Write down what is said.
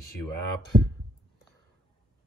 Hue app.